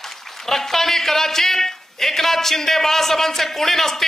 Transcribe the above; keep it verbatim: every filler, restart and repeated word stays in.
रक्तानी कदाचित एकनाथ शिंदे बाळासाहेबांचे कोणी नसतील.